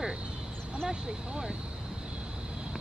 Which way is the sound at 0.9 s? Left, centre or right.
Right.